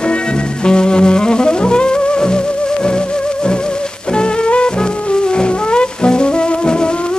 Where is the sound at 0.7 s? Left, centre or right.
Left.